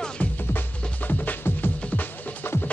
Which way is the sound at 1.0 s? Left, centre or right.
Left.